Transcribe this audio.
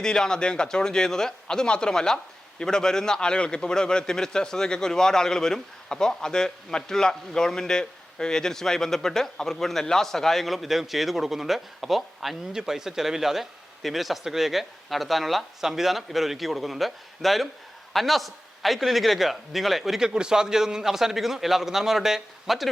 രീതിയിലാണ് അദ്ദേഹം കച്ചവടം ചെയ്യുന്നത്. അതുമാത്രമല്ല, ഇവിടെ വരുന്ന ആളുകൾക്ക് ഇപ്പോൾ ഇവിടെ തിമിര ശസ്ത്രക്രിയക്കൊക്കെ ഒരുപാട് ആളുകൾ വരും. അപ്പോൾ അത് മറ്റുള്ള ഗവൺമെൻറ് ഏജൻസിയുമായി ബന്ധപ്പെട്ട് അവർക്ക് വേണ്ടുന്ന എല്ലാ സഹായങ്ങളും ഇദ്ദേഹം ചെയ്തു കൊടുക്കുന്നുണ്ട്. അപ്പോൾ 5 പൈസ ചിലവില്ലാതെ തിമിര ശസ്ത്രക്രിയയൊക്കെ നടത്താനുള്ള സംവിധാനം ഇവർ ഒരുക്കി കൊടുക്കുന്നുണ്ട്. എന്തായാലും അന്നാസ് ഐ ക്ലിനിക്കിലേക്ക് നിങ്ങളെ ഒരിക്കൽ കൂടി സ്വാഗതം ചെയ്ത് അവസാനിപ്പിക്കുന്നു. എല്ലാവർക്കും നന്മ വരട്ടെ. മറ്റൊരു.